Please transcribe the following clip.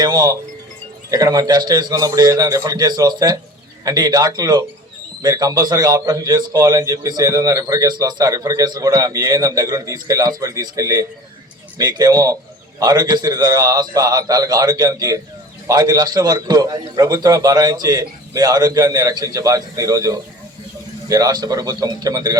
ఏమో ఇక్కడ మనం టెస్ట్ చేసుకున్నప్పుడు ఏదైనా రిఫర్ కేసులు వస్తే, అంటే ఈ డాక్టర్లు మీరు కంపల్సరీగా ఆపరేషన్ చేసుకోవాలని చెప్పేసి ఏదైనా రిఫర్ కేసులు వస్తే ఆ రిఫర్ కేసులు కూడా మీ ఏదైనా దగ్గర నుండి తీసుకెళ్ళి హాస్పిటల్ తీసుకెళ్ళి మీకేమో ఆరోగ్యశ్రీ ద్వారా ఆ తాలూకా ఆరోగ్యానికి 10 లక్షల వరకు ప్రభుత్వం భరాయించి మీ ఆరోగ్యాన్ని రక్షించే బాధ్యత ఈరోజు మీ రాష్ట్ర ప్రభుత్వం ముఖ్యమంత్రి గారు.